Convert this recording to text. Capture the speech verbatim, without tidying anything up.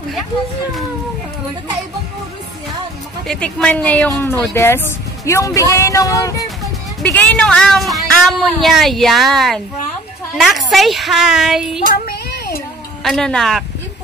Kakaibang noodles yan. Titikman niya yung noodles. Yung bigay nung bigay nung am, amo niya, yan. From China. Nak, say hi! Mami! Ano, nak?